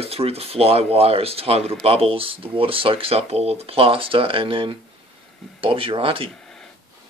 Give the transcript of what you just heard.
Through the Flywire as tiny little bubbles, the water soaks up all of the plaster, and then Bob's your auntie.